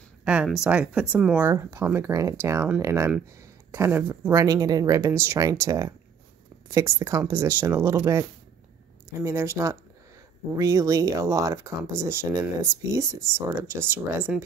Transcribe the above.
So I put some more pomegranate down, and I'm kind of running it in ribbons, trying to fix the composition a little bit. I mean, there's not really a lot of composition in this piece. It's sort of just a resin